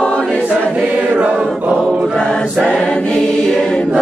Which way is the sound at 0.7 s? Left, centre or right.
Right.